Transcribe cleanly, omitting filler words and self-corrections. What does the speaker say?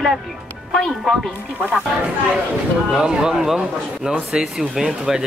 Vamos, vamos, vamos. Não sei se o vento vai